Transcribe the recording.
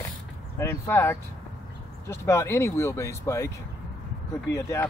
And in fact, just about any wheelbase bike could be adapted.